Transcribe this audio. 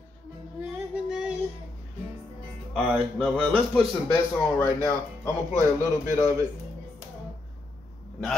All right, now let's put some best on right now. I'm gonna play a little bit of it. Now.